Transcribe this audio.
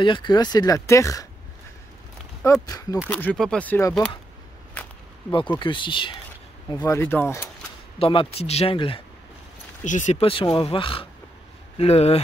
C'est-à-dire que là, c'est de la terre. Hop, donc je vais pas passer là-bas. Bah, quoi que si. On va aller dans ma petite jungle. Je sais pas si on va voir le...